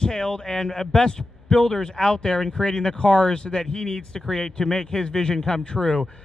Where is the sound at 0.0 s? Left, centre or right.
Left.